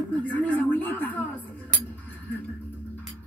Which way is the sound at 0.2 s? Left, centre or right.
Left.